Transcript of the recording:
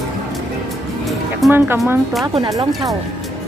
จากเมืองกับเมืองตัวคุณน่ะรองเท้า